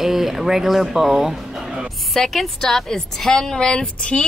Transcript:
A regular bowl. Second stop is Tenren's Tea